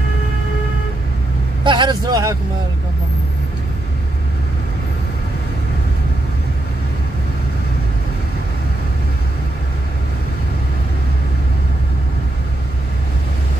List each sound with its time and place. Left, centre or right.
1.6 s speech: centre